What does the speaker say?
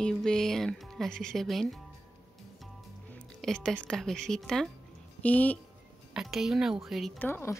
Y vean, así se ven. Esta es cafecita y aquí hay un agujerito, o